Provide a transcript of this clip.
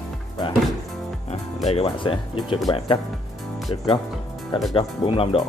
Và đây các bạn sẽ giúp cho các bạn cắt được góc 45 độ.